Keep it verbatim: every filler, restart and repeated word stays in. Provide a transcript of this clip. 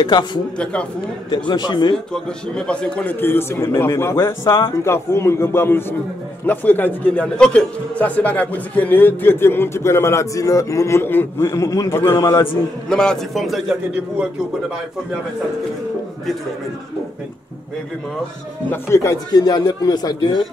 Kafou. Tè Kafou. Tè Gran Chimen. Tè Gran Chimen, parce qu'on connaît que yo c'est moun Mais, mais, mais, ouais, ça. Moun Kafou, moun Gran Bwa, moun Simi. N'a fouillé kay Dikene. Ok, ça c'est bagay pour Dikene, traiter moun qui prend la maladie nan moun moun moun. Moun qui prend la maladie. Nan maladie femme ça qui a des pour qui prend la maladie femme avec ça Dikene. Détruit men. Men règlement. N'a fouillé kay Dikene net pour nous ça gain.